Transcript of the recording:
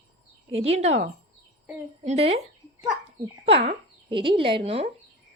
എരിയുണ്ടോ? ഉണ്ട്. ഉപ്പാ? എരിയില്ലായിരുന്നു.